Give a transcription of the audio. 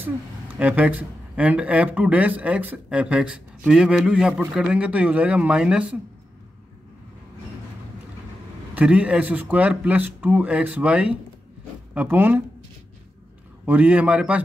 F x and f two dash x f x। तो ये value यहाँ put कर देंगे तो ये हो जाएगा minus 3x square plus 2xy upon, और ये हमारे पास।